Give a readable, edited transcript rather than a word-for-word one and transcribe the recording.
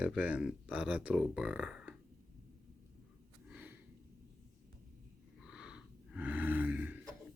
7 Paratrooper. Ayan.